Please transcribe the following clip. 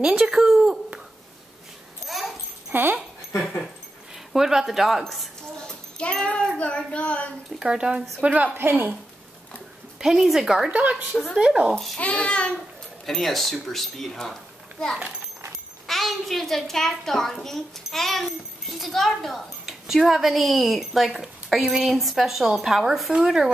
Ninja Coop! Huh? What about the dogs? They're guard dogs. The guard dogs? What about Penny? Penny's a guard dog? She's little. She is. Penny has super speed, huh? Yeah. And she's a cat dog. And she's a guard dog. Do you have any, like, are you eating special power food or